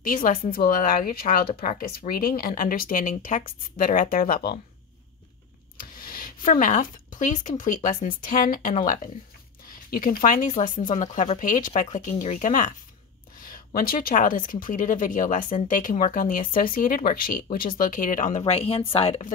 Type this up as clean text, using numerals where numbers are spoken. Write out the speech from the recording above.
These lessons will allow your child to practice reading and understanding texts that are at their level. For math, please complete lessons 10 and 11. You can find these lessons on the Clever page by clicking Eureka Math. Once your child has completed a video lesson, they can work on the associated worksheet, which is located on the right-hand side of the